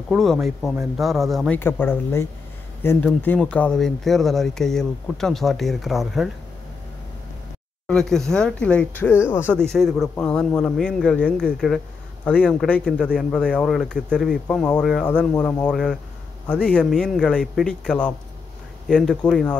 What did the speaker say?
குழு அமைப்போம் என்றார். அது அமைக்கப்படவில்லை என்றும் திமுகவின் தேர்தல் அறிக்கையில் குற்றம் சாட்டியிருக்கிறார்கள். அவர்களுக்கு சேட்டிலைட் வசதி செய்து கொடுப்போம். அதன் மூலம் மீன்கள் எங்கு அதிகம் கிடைக்கின்றது என்பதை அவர்களுக்கு தெரிவிப்போம். அதன் மூலம் அவர்கள் அதிக மீன்களை பிடிக்கலாம் என்று கூறினார்.